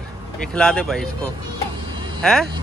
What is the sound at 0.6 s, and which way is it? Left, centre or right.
Speech, centre.